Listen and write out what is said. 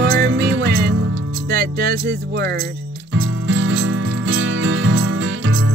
Stormy wind that does his word.